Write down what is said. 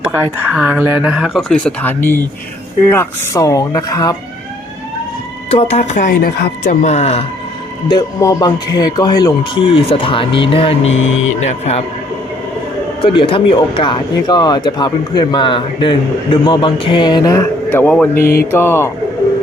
ปลายทางแล้วนะฮะก็คือสถานีหลักสองนะครับ ก็ถ้าใครนะครับจะมา เดอะมอลล์บางแคก็ให้ลงที่สถานีหน้านี้นะครับ ก็เดี๋ยวถ้ามีโอกาสเนี่ยก็จะพาเพื่อนๆมาเดินเดอะมอลล์บางแคนะ แต่ว่าวันนี้ก็